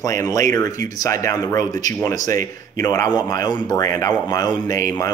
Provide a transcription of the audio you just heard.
Plan later if you decide down the road that you want to say, you know what, I want my own brand, I want my own name, my